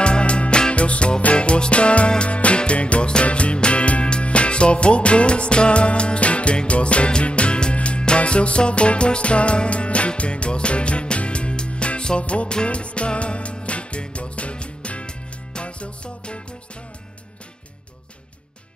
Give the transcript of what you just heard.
Eu só vou gostar de quem gosta de mim. Só vou gostar de quem gosta de mim. Mas eu só vou gostar de quem gosta de mim. Só vou gostar de quem gosta de mim. Mas eu só vou gostar de quem gosta de mim.